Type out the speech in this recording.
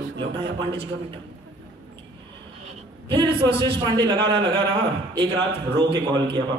लौटाया पांडे जी का बेटा। फिर सर्वश्रेष्ठ पांडे लगा रहा लगा रहा, एक रात रो के कॉल किया।